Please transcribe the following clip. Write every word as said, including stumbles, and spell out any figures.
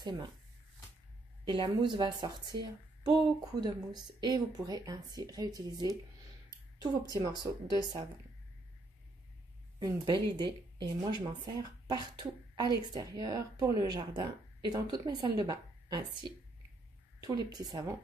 Ses mains. Et la mousse va sortir, beaucoup de mousse, et vous pourrez ainsi réutiliser tous vos petits morceaux de savon. Une belle idée, et moi je m'en sers partout à l'extérieur, pour le jardin et dans toutes mes salles de bain. Ainsi, tous les petits savons.